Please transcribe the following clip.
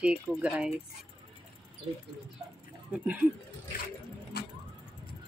Chico, guys.